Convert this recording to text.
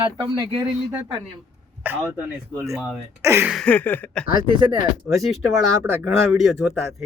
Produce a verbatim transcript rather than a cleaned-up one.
તમને ઘેરી લીધા હતા ને એમ. આવતો નહીં સ્કૂલમાં હવે. આજથી છે ને વશિષ્ઠ વાળા આપણા ઘણા વિડીયો જોતા થઈ.